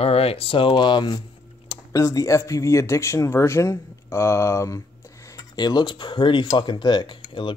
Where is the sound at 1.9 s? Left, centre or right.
Left.